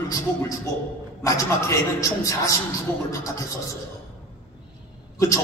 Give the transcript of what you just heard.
6억을 주고 마지막 해에는 총 46억을 바깥에 썼어요. 그.